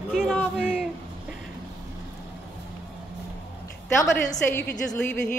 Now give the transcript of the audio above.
Get off here. Thelma didn't say you could just leave it here.